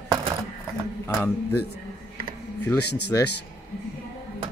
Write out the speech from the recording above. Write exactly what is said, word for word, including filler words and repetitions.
And the, if you listen to this,